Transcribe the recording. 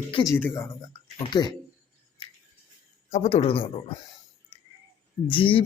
ചെയ്ത് കാണുക. ഓക്കെ, അപ്പോൾ തുടർന്ന് കണ്ടോളൂ.